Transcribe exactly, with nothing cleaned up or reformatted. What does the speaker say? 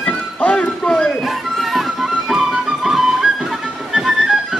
Haykay.